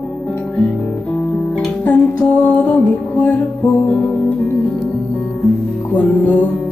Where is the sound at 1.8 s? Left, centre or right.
Left.